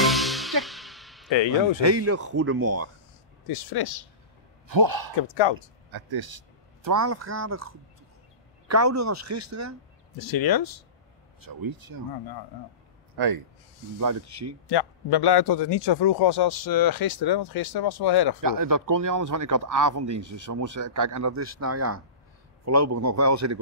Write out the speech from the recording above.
Hey Jozef. Een hele goede morgen. Het is fris. Oh, Ik heb het koud. Het is 12 graden kouder als gisteren. Serieus? Zoiets, ja. Nou. Hey, ik ben blij dat ik je zie. Ja, ik ben blij dat het niet zo vroeg was als gisteren, want gisteren was het wel erg vroeg. Ja, dat kon niet anders, want ik had avonddienst. Dus we moesten, kijk, en dat is, nou ja, voorlopig nog wel zit ik.